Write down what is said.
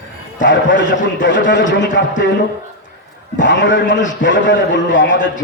তারপরে যখন দলে দলে জমি কাটতে এলো, ভাঙড়ের মানুষ দলে দলে বলল, আমাদের।